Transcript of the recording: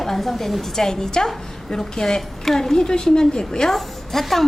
완성되는 디자인이죠. 이렇게 큐어링 해주시면 되고요. 사탕.